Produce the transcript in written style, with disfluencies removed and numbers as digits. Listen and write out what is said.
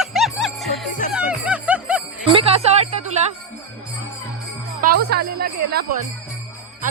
मी कसं वाटतं तुला? पाऊस आलेला गेला पण.